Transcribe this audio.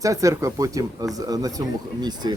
Ця церква потім на цьому місці.